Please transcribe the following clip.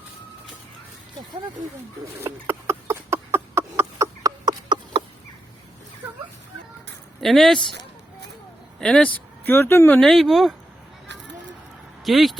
Enes. Enes, gördün mü? Ney bu? Geyik.